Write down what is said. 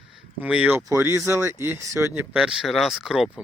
Ми його порізали і сьогодні перший раз кропимо.